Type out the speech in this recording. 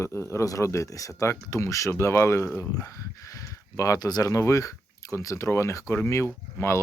розродитися, так? Тому що давали багато зернових, концентрованих кормів, мало.